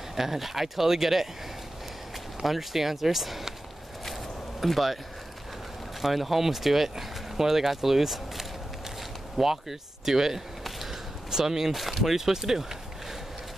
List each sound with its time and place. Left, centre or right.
0.1 s speech: centre
2.4 s speech: centre
4.6 s speech: centre
5.9 s speech: centre
10.6 s a sound: centre
11.2 s speech: centre
11.7 s speech: centre
12.3 s speech: centre